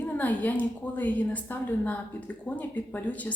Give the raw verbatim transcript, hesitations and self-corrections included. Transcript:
Я ніколи її не ставлю на підвіконня під палюче.